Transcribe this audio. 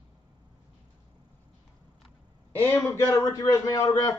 And we've got a rookie resume autograph